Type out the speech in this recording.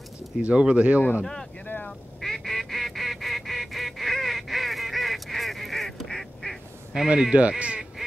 He's over the hill and a... Get out. How many ducks?